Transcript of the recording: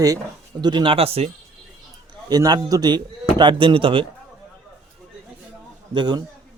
দুটি নাট আছে, এই নাট দুটি টাইট দিয়ে নিতে হবে। দেখুন।